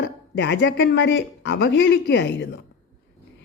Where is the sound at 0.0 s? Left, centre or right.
Left.